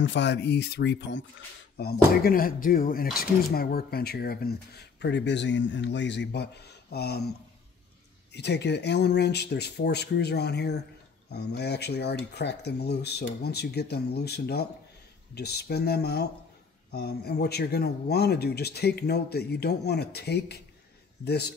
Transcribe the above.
5E3 pump. What you're going to do, and excuse my workbench here, I've been pretty busy and lazy, but you take an Allen wrench, there's four screws around here. I actually already cracked them loose, so once you get them loosened up, just spin them out. And what you're going to want to do, just take note that you don't want to take this